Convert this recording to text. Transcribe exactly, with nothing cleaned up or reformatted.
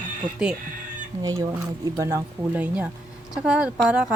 Puti. Ngayon, nag-iba na ang kulay niya. Tsaka para.